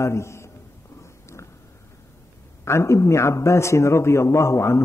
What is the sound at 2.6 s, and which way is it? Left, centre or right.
A man's voice, left.